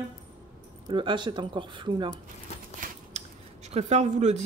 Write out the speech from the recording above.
Le H est encore flou là. Je préfère vous le dire.